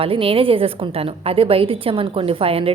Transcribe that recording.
నేనే చేసేసుకుంటాను. అదే బయట ఇచ్చామనుకోండి 500.